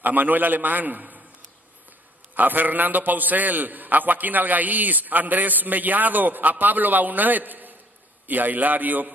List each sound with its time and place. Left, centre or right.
0.0 s a man's voice: right
2.3 s a man's voice: right